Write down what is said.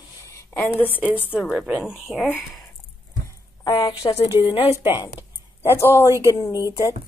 And this is the ribbon here. I actually have to do the noseband. That's all you're gonna need. That.